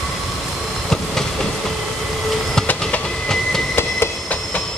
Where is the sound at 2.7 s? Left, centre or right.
Centre.